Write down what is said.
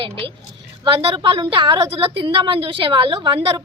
అండి. 100 రూపాయలు ఉంటే ఆ రోజుల్లో తిందామని చూసేవాళ్ళు. 100.